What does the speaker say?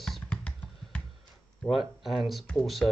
Right, and also